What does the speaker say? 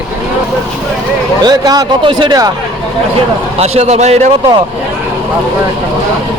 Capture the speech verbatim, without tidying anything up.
এ কাহা কত হয়েছে এটা? আশি হাজার। ভাই, এটা কত?